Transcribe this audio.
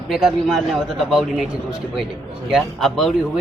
रुपये का भी माल नहीं होता था, बावड़ी नहीं थी तो उसके पहले। क्या अब बावड़ी हो गई?